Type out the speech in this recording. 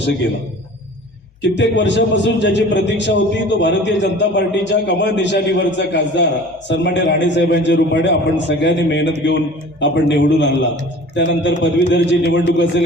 केला. कित्येक वर्षापासून ज्याची प्रतीक्षा होती तो भारतीय जनता पार्टीच्या कमळ निशाणीवरचा खासदार सन्मान्य राणे साहेबांच्या रूपाने आपण सगळ्यांनी मेहनत घेऊन आपण निवडून आणला. त्यानंतर पदवीधरची निवडणूक असेल.